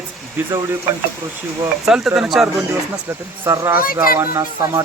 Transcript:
बिजवडी पंचक्रोशी व चालतं त्यांना 4-2 दिवस नसला तरी. सर्रास गावांना समा.